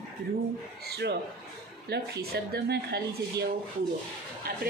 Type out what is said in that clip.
ઋ, શ્ર લખી શબ્દમાં ખાલી જગ્યાઓ પૂરો. આપણે.